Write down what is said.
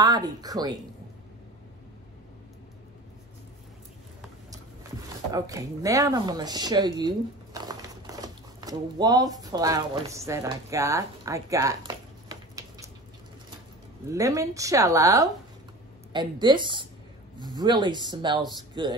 Body cream. Okay, now I'm going to show you the wallflowers that I got. I got limoncello, and this really smells good.